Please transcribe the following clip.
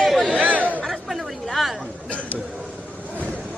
Arrest பண்ண வரீங்களா?